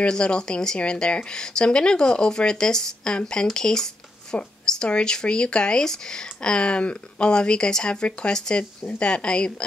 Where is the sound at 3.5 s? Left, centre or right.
Centre.